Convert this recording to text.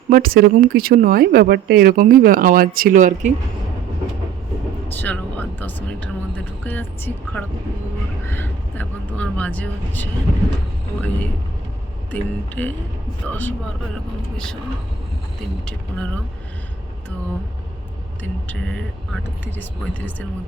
But সেরকম কিছু নয়, ব্যাপারটা এরকমই আওয়াজ ছিল আর কি। চলো আর 10 মিনিটের মধ্যে ঢুকে যাচ্ছি খড়গপুর। এখন তোমার বাজে হচ্ছে ওই 3টে 10-12 এরকম কিছু, 3টে 15। তো 3টে 38-35-এর মধ্যে।